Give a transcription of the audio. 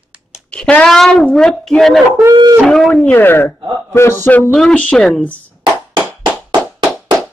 Cal Ripken Jr. for Solutions.